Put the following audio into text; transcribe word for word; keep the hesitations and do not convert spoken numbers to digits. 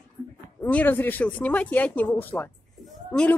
Не разрешил снимать, я от него ушла. Не люблю.